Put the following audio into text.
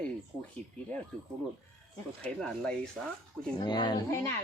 กูคิดผิดแล้ว คือกูรถไถนาไล่ซะ กูจึง แม่น รถไถนา